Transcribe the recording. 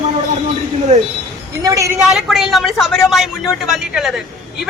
നടന്നുകൊണ്ടിരിക്കുന്നത്. ഇന്നിവിടെ ഇരിഞ്ഞാലക്കുടയിൽ നമ്മൾ സമരവുമായി മുന്നോട്ട് വന്നിട്ടുള്ളത്.